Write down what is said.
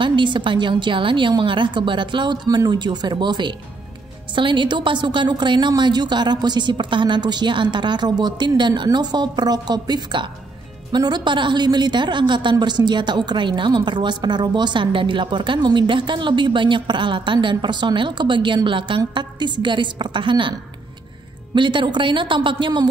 Di sepanjang jalan yang mengarah ke barat laut menuju Verbove. Selain itu, pasukan Ukraina maju ke arah posisi pertahanan Rusia antara Robotyne dan Novoprokopivka. Menurut para ahli militer, Angkatan Bersenjata Ukraina memperluas penerobosan dan dilaporkan memindahkan lebih banyak peralatan dan personel ke bagian belakang taktis garis pertahanan. Militer Ukraina tampaknya membuat